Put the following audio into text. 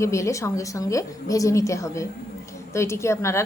বেলে সঙ্গে সঙ্গে ভেজে নিতে হবে। তো এটিকে আপনারা